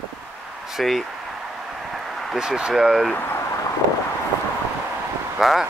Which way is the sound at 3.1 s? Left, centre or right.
Left.